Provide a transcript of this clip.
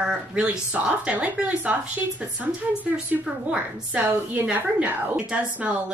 Really soft. I like really soft sheets, but sometimes they're super warm, so you never know. It does smell a